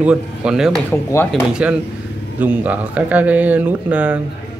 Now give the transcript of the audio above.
Luôn. Còn nếu mình không có thì mình sẽ dùng ở các cái nút.